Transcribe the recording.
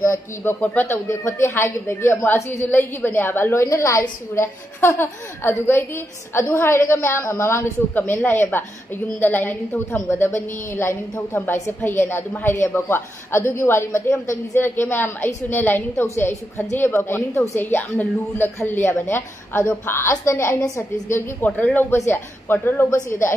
ꯀꯤꯕ ꯈꯣꯠꯄ ꯇꯧꯗꯦ ꯈꯣꯠꯇꯦ ꯍꯥꯏꯈꯤꯕꯗꯒꯤ ꯑꯃꯨꯛ ꯑꯁꯤꯁꯨ ꯂꯩꯈꯤꯕꯅꯦꯕ꯫ ꯂꯣꯏꯅ ꯂꯥꯏ ꯁꯨꯔꯦ꯫ ꯑꯗꯨꯒꯩꯗꯤ ꯑꯗꯨ ꯍꯥꯏꯔꯒ ꯃꯌꯥꯝ ꯃꯃꯥꯡꯗꯁꯨ ꯀꯃꯦꯟ ꯂꯥꯛꯑꯦꯕ, ꯌꯨꯝꯗ ꯂꯥꯏꯅꯤꯡꯊꯧ ꯊꯝꯒꯗꯕꯅꯤ, ꯂꯥꯏꯅꯤꯡꯊꯧ ꯊꯝꯕ ꯍꯥꯏꯁꯦ ꯐꯩꯌꯦꯅ ꯑꯗꯨꯝ ꯍꯥꯏꯔꯛꯑꯦꯕꯀꯣ꯫ ꯑꯗꯨꯒꯤ ꯋꯥꯔꯤ ꯃꯇꯦꯛ ꯑꯃꯇꯪ ꯂꯤꯖꯔꯛꯀꯦ ꯃꯌꯥꯝ꯫ ꯑꯩꯁꯨꯅꯦ ꯂꯥꯏꯅꯤꯡꯊꯧꯁꯦ ꯑꯩꯁꯨ ꯈꯟꯖꯩꯌꯦꯕꯀꯣ, ꯂꯥꯏꯅꯤꯡꯊꯧꯁꯦ ꯌꯥꯝꯅ ꯂꯨꯅ ꯈꯜꯂꯦꯕꯅꯦ꯫ ꯑꯗꯣ ꯐꯥꯔꯁꯇꯅꯦ ꯑꯩꯅ ꯁꯠꯇꯤꯁꯒꯔꯒꯤ ꯀ꯭ꯋꯥꯇꯔ ꯂꯧꯕꯁꯦ, ꯀ꯭ꯋꯥꯇꯔ ꯂꯧꯕꯁꯤꯗ꯫